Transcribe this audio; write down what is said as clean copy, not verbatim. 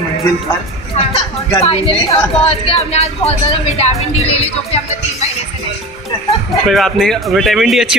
मंजिल पर। फाइनली हम पहुंच गए। हमने आज बहुत ज़्यादा विटामिन डी ले ली जो कि हमने 3 महीने से नहीं। कोई बात नहीं, विटामिन डी अच्छी।